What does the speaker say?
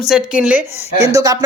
Set কিনলে কিন্তু আপনার।